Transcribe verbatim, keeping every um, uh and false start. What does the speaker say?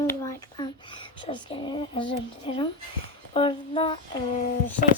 Gibi arkadan ses geliyor, özür dilerim. Bu arada e, şey.